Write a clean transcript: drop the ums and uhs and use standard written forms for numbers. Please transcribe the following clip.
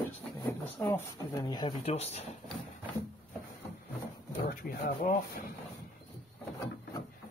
Just clean this off, get any heavy dust, dirt we have off.